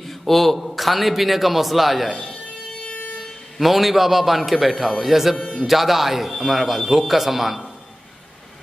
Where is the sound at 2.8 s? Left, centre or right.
Left.